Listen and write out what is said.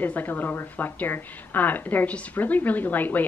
Is like a little reflector. They're just really, really lightweight.